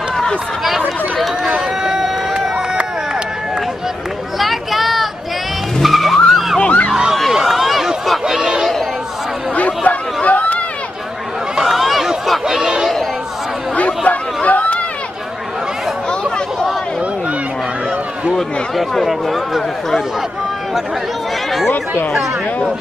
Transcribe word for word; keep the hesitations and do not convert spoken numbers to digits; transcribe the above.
Let go, Dave! Oh, you fucking idiot! You fucking idiot! You fucking idiot! You fucking idiot! Oh my goodness, that's what I was afraid of. What the hell?